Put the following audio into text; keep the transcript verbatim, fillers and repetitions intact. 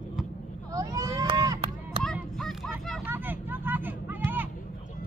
好嘢！